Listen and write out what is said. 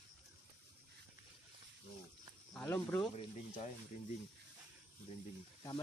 Tuh, Kalem, bro. Merinding coy, merinding. Merinding.